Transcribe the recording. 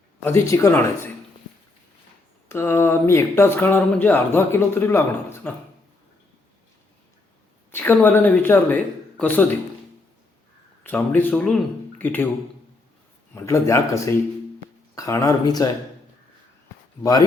आधी चिकन आणायचे, तर मी एकटाच खाणार म्हणजे अर्धा किलो तरी लागणारच ना. चिकनवाल्याने विचारले, कसं देऊ, चामडी सोलून की ठेवू? म्हटलं, द्या कसंही, खाणार मीच आहे. बारीक.